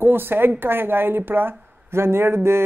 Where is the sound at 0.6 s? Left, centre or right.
Right.